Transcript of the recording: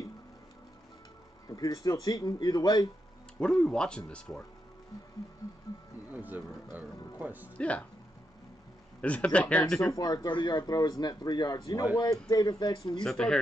Computer's still cheating either way. What are we watching this for? It was a request. Yeah. Is that the hairdo? So far, 30-yard throw is net 3 yards. You know what, Dave FX, when you start